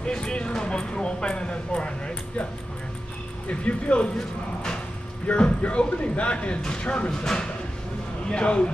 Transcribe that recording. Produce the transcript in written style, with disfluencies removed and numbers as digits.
It's reasonable to open and then forehand, right? Yeah. Okay. If you feel your opening backhand determines that, though. Yeah. So.